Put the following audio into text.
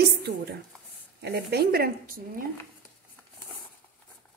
Mistura. Ela é bem branquinha.